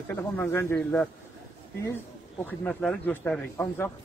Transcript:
Telefonla zəng edirlər. Biz o xidmətləri göstəririk. Ancaq